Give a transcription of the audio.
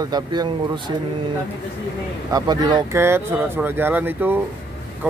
Tapi yang ngurusin apa di loket, surat-surat jalan itu.